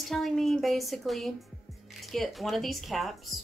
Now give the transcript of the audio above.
Telling me basically to get one of these caps.